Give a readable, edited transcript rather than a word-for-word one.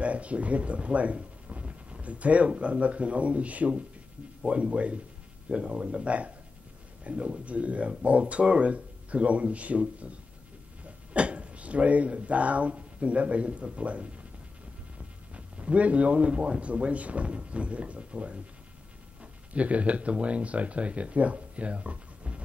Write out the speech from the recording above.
Actually hit the plane. The tail gunner can only shoot one way, you know, in the back. And the ball turret could only shoot straight or down, could never hit the plane. We're the only ones, the waist gunner can hit the plane. You could hit the wings, I take it. Yeah. Yeah.